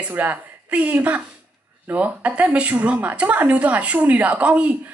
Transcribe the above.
ဆိုတာသေမှနော်အသက်မရှူတော့မှကျမအမျိုးသားကရှူနေတာအကောင်းကြီး။